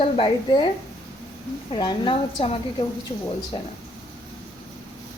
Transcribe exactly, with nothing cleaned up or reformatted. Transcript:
বাড়িতে রান্না হচ্ছে, আমাকে কেউ কিছু বলছে না।